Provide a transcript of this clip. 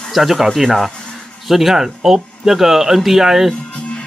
这样就搞定了。所以你看，那个 NDI。